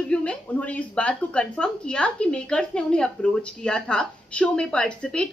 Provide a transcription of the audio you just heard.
में उन्होंने इस बात को कंफर्म किया कि मेकर्स ने उन्हें अप्रोच किया था शो में पार्टिसिपेट।